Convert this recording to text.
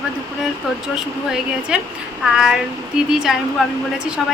দুপুরের তোড়জোড় শুরু হয়ে গিয়েছে। আর দিদি জামাইবাবু আমি বলেছি সবাই।